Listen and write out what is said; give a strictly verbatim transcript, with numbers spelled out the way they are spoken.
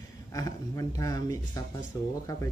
อะหังวันทามิสัพพโสข้าพ